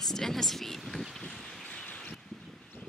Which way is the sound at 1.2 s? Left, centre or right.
Centre.